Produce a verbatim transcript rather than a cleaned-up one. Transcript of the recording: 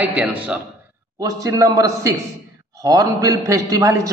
Right answer. Question number six. Hornbill Festival is.